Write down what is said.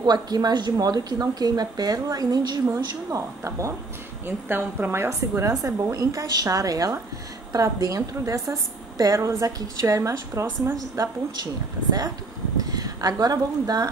Aqui, mas de modo que não queime a pérola e nem desmanche o nó, tá bom? Então, para maior segurança, é bom encaixar ela para dentro dessas pérolas aqui que estiverem mais próximas da pontinha, tá certo? Agora, vamos dar